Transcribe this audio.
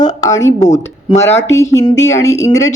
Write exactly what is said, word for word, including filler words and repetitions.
आणि बोध. मराठी, हिंदी आणि इंग्रजी.